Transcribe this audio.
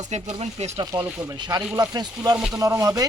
Subscribe করবেন, পেজটা follow করবেন। শাড়িগুলো ফ্রেন্ডস তুলার মতো নরম হবে।